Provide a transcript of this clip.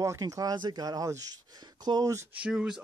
Walk-in closet, got all his clothes, shoes.